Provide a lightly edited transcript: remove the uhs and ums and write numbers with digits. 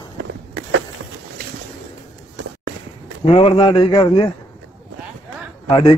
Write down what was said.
നിങ്ങൾ പറഞ്ഞ അടിക്ക് അറിഞ്ഞ് അടി.